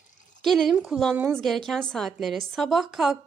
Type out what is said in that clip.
Gelelim kullanmanız gereken saatlere. Sabah kalk.